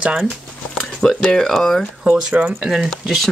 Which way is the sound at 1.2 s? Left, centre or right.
Centre.